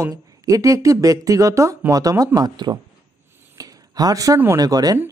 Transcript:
এটি একটি ব্যক্তিগত মতামত মাত্র। হার্টশোর্ন মনে করেন।